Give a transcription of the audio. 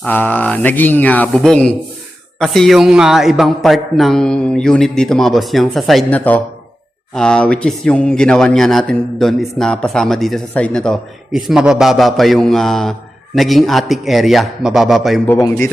naging bubong. Kasi yung ibang part ng unit dito mga boss, yung sa side na to, which is yung ginawa nga natin doon is napasama dito sa side na to, is mabababa pa yung naging attic area, mababa pa yung bubong. Dito.